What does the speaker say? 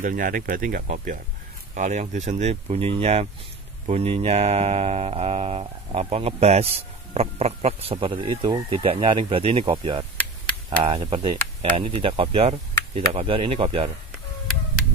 Nyaring berarti nggak kopyor. Kalau yang disentil bunyinya apa ngebas prek prek prek seperti itu, tidak nyaring, berarti ini kopyor. Nah, seperti ya, ini tidak kopyor, tidak kopyor, ini kopyor.